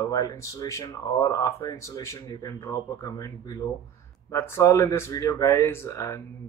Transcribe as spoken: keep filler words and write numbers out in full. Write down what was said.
While installation or after installation, you can drop a comment below. That's all in this video, guys, and